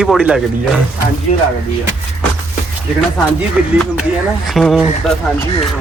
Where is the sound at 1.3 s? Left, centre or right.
Centre.